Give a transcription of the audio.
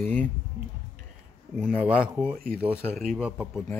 Ahí, una abajo y dos arriba para poner.